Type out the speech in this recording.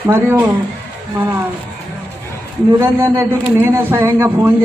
మరియు మన నిరంజన్ రెడ్డికి నేనే స్వయంగా ఫోన్.